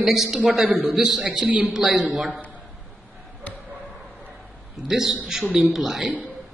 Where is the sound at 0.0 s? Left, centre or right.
Centre.